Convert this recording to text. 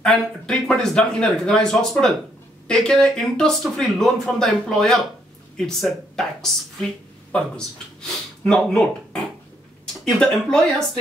And treatment is done in a recognized hospital, taken an interest-free loan from the employer, it's a tax-free perquisite. Now note, if the employee has